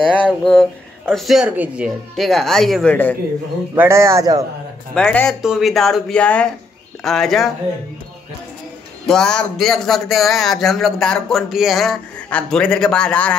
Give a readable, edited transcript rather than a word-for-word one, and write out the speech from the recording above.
आपको और शेयर कीजिए, ठीक है। आइए बेटे, बेटे आ जाओ, बेटे तू भी दारू पिया है, आजा। तो आप देख सकते हैं आज हम लोग दारू कौन पिए हैं। आप थोड़ी देर के बाद आ रहा।